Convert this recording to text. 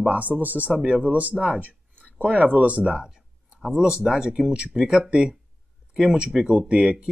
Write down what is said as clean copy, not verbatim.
Basta você saber a velocidade. Qual é a velocidade? A velocidade é que multiplica t. Quem multiplica o t aqui?